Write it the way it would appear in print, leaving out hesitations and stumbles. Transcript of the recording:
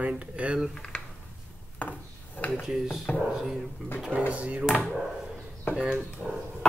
L, which is 0, which means 0, and.